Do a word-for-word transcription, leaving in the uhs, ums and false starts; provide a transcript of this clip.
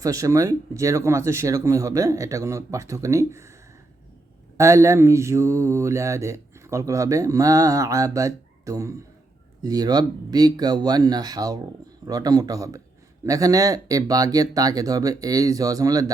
সময় যেরকম আছে সেরকমই হবে, এটা কোনো পার্থক্য নেই। আলাম ইউলাদ কলকল হবে। মা আবাদতুম লিরব্বিকা ওয়ানহার, রটা মোটা হবে। এখানে এই বাঘের তাকে ধরবে, এই জজমালা।